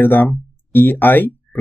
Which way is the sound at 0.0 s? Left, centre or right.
Left.